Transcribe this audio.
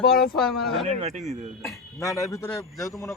বড় ছয় মারা। ব্যাটিং দিতে। না না, এর ভিতরে যেহেতু মনে।